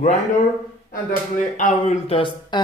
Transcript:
Grinder, and definitely I will test.